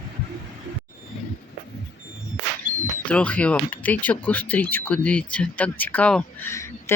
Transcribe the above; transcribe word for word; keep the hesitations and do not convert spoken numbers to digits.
Трохи вам птичок у стрічку, дивіться, так цікаво.